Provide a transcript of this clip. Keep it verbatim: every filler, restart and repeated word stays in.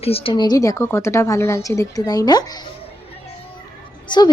খ্রিস্টানেরই। দেখো কতটা ভালো লাগছে দেখতে, তাই না? সো।